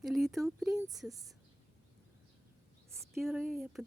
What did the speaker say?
Little Princess. Спірея.